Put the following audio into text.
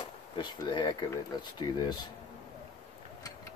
Just for the heck of it, let's do this.